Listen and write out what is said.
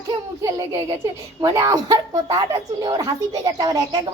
মুখে লেগে গেছে, মানে আমার কথাটা শুনে ওর হাসি পেয়ে যাচ্ছে। আবার এক এক।